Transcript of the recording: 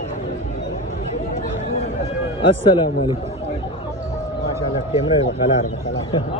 السلام علیکم. ماشاءالله کیمرہ بخلار بخلار.